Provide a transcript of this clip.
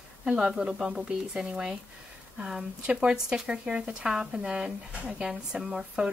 I love little bumblebees anyway. Chipboard sticker here at the top, and then again some more photo.